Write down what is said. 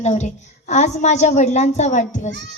नवरे. आज माझ्या वडिलांचा वाढदिवस.